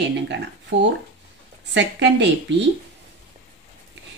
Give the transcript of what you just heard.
എന്നും കാണാം. For second AP.